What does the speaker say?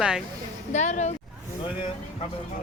Daar ook.